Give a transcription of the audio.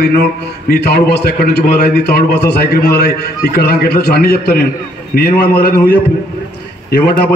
తిన్నావు, నీ తాడు బస్తా ఎక్కడి నుంచి మొదలైంది, తాడు బస్తా సైకిల్ మొదలై ఇక్కడ దాకా ఎట్లా వచ్చినా అన్నీ చెప్తాను నేను. నేను కూడా మొదలైంది, నువ్వు చెప్పు. ఎవరి డబ్బు?